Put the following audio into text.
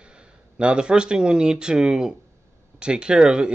Now the first thing we need to take care of